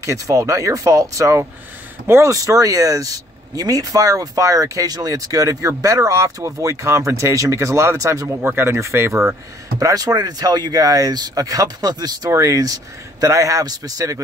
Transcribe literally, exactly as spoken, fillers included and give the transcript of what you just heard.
kid's fault, not your fault. So, moral of the story is, you meet fire with fire. Occasionally it's good. If you're better off to avoid confrontation, because a lot of the times it won't work out in your favor. But I just wanted to tell you guys a couple of the stories that I have specifically.